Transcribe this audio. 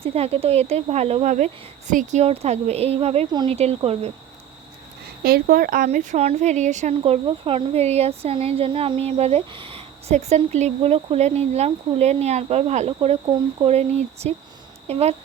থাকে, তো এতে ভালোভাবে সিকিওর থাকবে। এইভাবেই পনিটেল করবে। এরপর আমি ফ্রন্ট ভেরিয়েশান করব। ফ্রন্ট ভেরিয়েশানের জন্য আমি এবারে সেকশন ক্লিপগুলো খুলে নিলাম। খুলে নেওয়ার পর ভালো করে কোম করে নিচ্ছি। এবার।